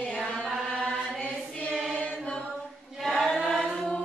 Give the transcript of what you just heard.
Amaneciendo, ya la luz.